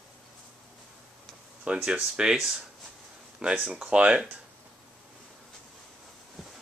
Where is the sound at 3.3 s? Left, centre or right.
Right.